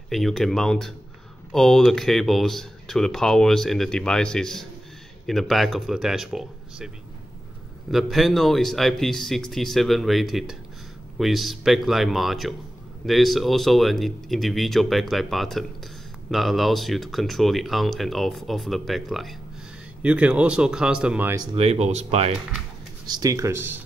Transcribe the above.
And you can mount all the cables to the powers and the devices in the back of the dashboard. The panel is IP67 rated with backlight module. There is also an individual backlight button that allows you to control the on and off of the backlight. You can also customize labels by stickers.